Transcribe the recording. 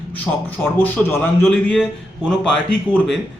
সর্বস্ব জলাঞ্জলি দিয়ে কোনো পার্টি করবেন।